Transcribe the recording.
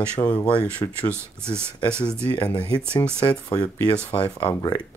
I'll show you why you should choose this SSD and a heatsink set for your PS5 upgrade.